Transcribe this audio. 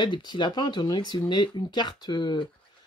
Des petits lapins, étant donné que c'est une carte.